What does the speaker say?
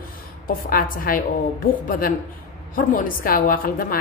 Qof aad tahay oo buuq badan, hormoniskaaga waa qaldama.